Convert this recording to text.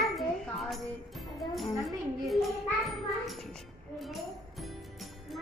Car எல்லாமே இங்கே இருக்கு.